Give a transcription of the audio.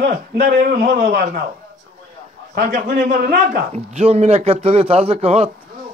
nerê rin ho varna. Kalke xunê mi rinaka. Con mine ke tedê taze ke hat.